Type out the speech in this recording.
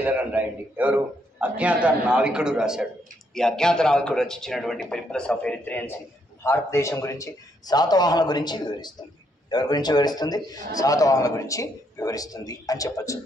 అని రాయండి. ఎవరు? అజ్ఞాత నావికుడు రాశాడు. ఈ అజ్ఞాత నావికుడు రచించినటువంటి పెరిప్లస్ ఆఫ్ ఎరిత్రియన్స్ భారతదేశం గురించి, శాతవాహనుల గురించి వివరిస్తుంది. ఎవరి గురించి వివరిస్తుంది? శాతవాహనుల గురించి వివరిస్తుంది అని చెప్పచ్చు.